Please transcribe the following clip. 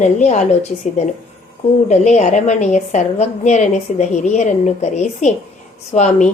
ಆಲೋಚಿಸಿದನು. ಕೂಡಲೇ ಅರಮನೆಯ ಸರ್ವಜ್ಞರೆನಿಸಿದ ಹಿರಿಯರನ್ನು ಕರೆಯಿಸಿ, ಸ್ವಾಮಿ.